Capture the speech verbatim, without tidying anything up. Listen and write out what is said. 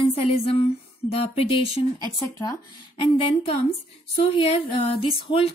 Commensalism, the predation, et cetera. And then comes, so here uh, this whole